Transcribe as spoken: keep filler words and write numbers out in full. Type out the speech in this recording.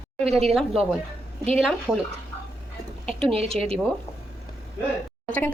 এর ভিতরে দিয়ে দিলাম লবণ, দিয়ে দিলাম হলুদ, একটু নেড়ে চেড়ে দিব। কিন্তু।